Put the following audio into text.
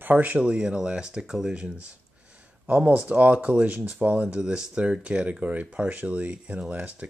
Partially inelastic collisions. Almost all collisions fall into this third category, partially inelastic.